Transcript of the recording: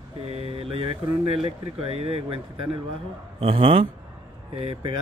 Lo llevé con un eléctrico ahí de Huentitán el Bajo. Ajá. Pegado.